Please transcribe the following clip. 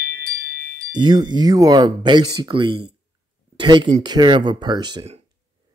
You are basically taking care of a person.